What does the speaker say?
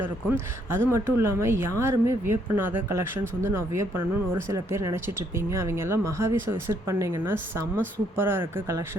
இருக்கும். அது மட்டும் இல்லாமல் யாருமே வியர் பண்ணாத கலெக்ஷன்ஸ் வந்து நான் வியர் பண்ணணும்னு ஒரு சில பேர் நினச்சிட்டு இருப்பீங்க. அவங்க எல்லாம் மகாவிஸை விசிட் பண்ணிங்கன்னா செம்ம சூப்பராக இருக்குது கலெக்ஷன்.